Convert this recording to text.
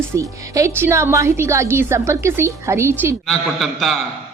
ಹೆಚ್ಚಿನ ಮಾಹಿತಿಗಾಗಿ ಸಂಪರ್ಕಿಸಿ ಹರಿ ಚಿನ್ನ. ಕೊಟ್ಟಂತ.